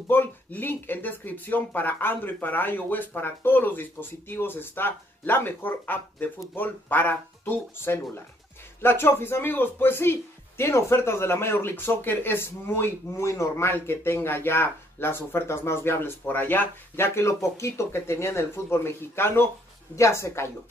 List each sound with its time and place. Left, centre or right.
0.1 s speech: left